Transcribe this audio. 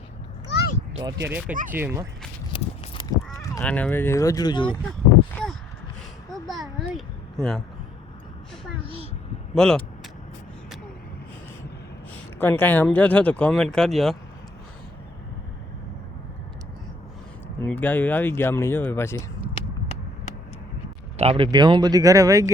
તો અત્યારે એક જ છે એમાં. આને હવે રોજડું જોવું. હા, બોલો, કોણ કાંઈ સમજો છો તો કોમેન્ટ કરજો. ગાયો આવી ગયા હમણાં જો પાછી. તો આપણી ભેહું બધી ઘરે વહી ગઈ.